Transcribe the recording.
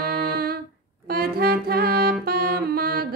प ध ध प म।